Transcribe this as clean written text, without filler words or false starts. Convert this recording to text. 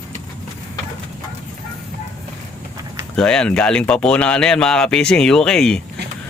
So ayan, galing pa po ng ano yan mga kapising, UK.